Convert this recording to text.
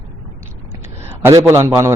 அதே போல் அன்பானவர்.